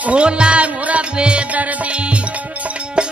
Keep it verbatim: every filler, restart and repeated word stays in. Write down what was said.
होला मोरा बेदर्दी।